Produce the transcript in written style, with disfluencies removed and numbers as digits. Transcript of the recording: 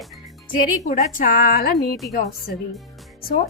జరీ కూడా చాలా నీట్గా వస్తుంది. సో.